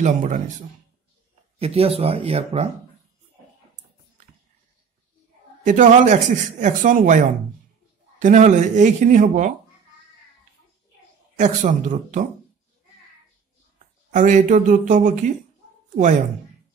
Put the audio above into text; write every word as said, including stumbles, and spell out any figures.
লম্ব টানিছোঁ। এতিয়া চোৱা, ইয়াৰ পৰা এইটো হ'ল X X one Y one. তেনেহ'লে এইখিনি হ'ব এক্স ওৱান দূৰত্ব আৰু এইটোৰ দূৰত্ব হ'ব কি? Y one.